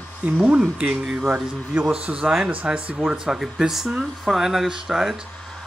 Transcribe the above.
Immun gegenüber diesem Virus zu sein. Das heißt, sie wurde zwar gebissen von einer Gestalt,